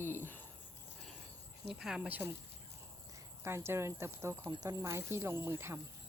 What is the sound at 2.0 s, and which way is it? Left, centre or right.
Speech, right.